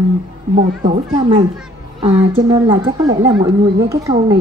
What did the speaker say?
Mồ tổ cha mày. Cho nên là chắc có lẽ là mọi người nghe cái câu này.